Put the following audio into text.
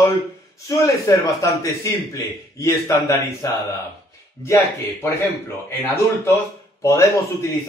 Suele ser bastante simple y estandarizada, ya que, por ejemplo, en adultos podemos utilizar